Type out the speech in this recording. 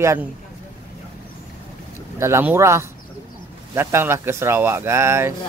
Dalam murah. Datanglah ke Sarawak, guys.